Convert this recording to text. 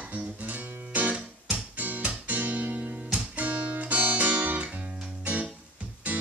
(no speech)